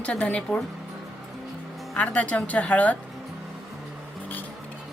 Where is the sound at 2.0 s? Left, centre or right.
Left.